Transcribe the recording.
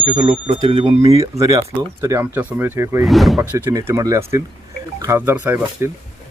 लोकप्रतिनिधी म्हणून मी जरी असलो तरी आमच्या समेत हे काही इतर पक्षाचे नेते मंडळी असतील, खासदार साहेब असतील.